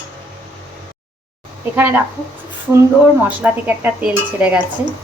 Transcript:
এখানে দেখো খুব সুন্দর মশলা থেকে একটা তেল ছেড়ে গেছে।